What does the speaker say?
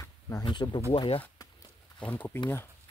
Nah, ini sudah berbuah ya pohon kopinya.